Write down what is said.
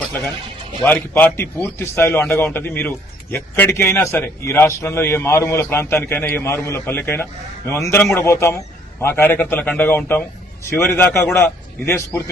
పట్ల కానీ వారికి పార్టీ పూర్తి స్థాయిలో అండగా ఉంటుంది. మీరు ఎక్కడికైనా సరే, ఈ రాష్ట్రంలో ఏ మారుమూల ప్రాంతానికైనా, ఏ మారుమూల పల్లెకైనా మేమందరం కూడా పోతాము, మా కార్యకర్తలకు అండగా ఉంటాము. చివరి దాకా కూడా ఇదే స్ఫూర్తి.